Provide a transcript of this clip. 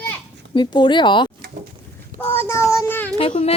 มีปูด้วยเหรอ ปูโดนอ่ะ ให้คุณแม่